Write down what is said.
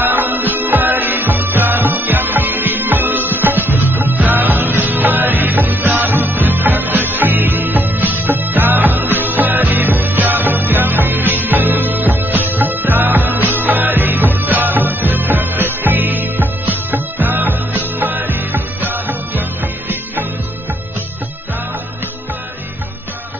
Tahun 2000 tahun yang dirindu, tahun 2000 tahun teka-teki, tahun 2000 tahun yang dirindu, tahun 2000 tahun teka-teki, tahun 2000 tahun yang dirindu, tahun 2000 tahun.